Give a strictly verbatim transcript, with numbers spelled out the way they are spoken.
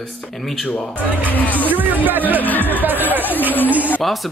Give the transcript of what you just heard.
And meet you all. Give me your best whip, give me your best whip. While